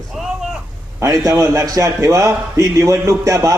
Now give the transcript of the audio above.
आणि त्यामुळे लक्षात ठेवा, ही निवडणूक त्या बाप.